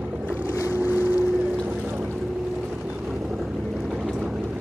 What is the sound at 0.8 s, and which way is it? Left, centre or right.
Boat, right.